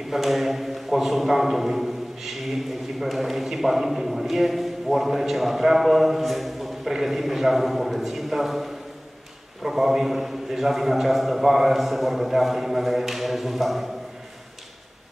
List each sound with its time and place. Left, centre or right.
0.1 s a man's voice: centre